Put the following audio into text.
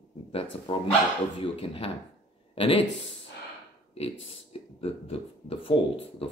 That's a problem that a viewer can have. And it's the fault.